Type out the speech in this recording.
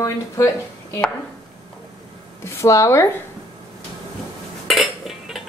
Going to put in the flour.